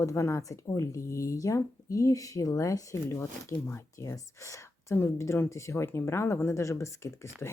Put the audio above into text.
По 12 олія і філе сільотки Матіас. Це ми в Бідронці сьогодні брали, вони навіть без скидки стоять.